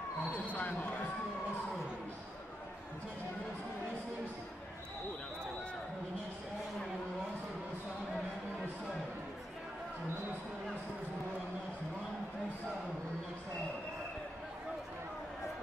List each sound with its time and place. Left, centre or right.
0.5 s speech: left